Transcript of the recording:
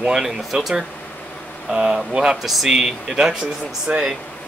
One in the filter. We'll have to see. It actually doesn't say.